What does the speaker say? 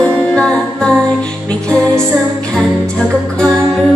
มากมายไม่เคยสำคัญเท่ากับความรู้